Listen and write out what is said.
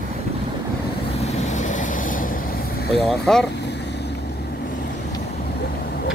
Voy a bajar.